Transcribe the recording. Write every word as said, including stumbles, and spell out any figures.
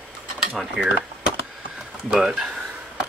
on here, but.